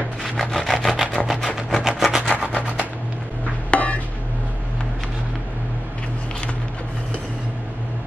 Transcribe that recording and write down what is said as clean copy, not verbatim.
(no speech)